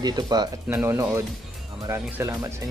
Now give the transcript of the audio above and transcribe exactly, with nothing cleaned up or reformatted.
Dito pa at nanonood. Maraming salamat sa inyo.